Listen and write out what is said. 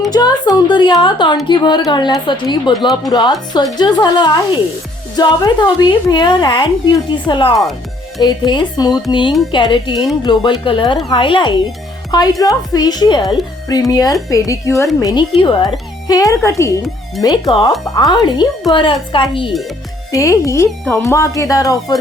तुमच्या सौंदर्यात आणखी भर घालण्यासाठी बदलापुरात सज्ज झालं आहे Javed Habib hair and beauty salon. येथे smoothening, keratin, global colour highlight, hydra facial, premier pedicure, manicure, hair cutting, makeup आणि बरंच काही, तेही धमाकेदार ऑफर.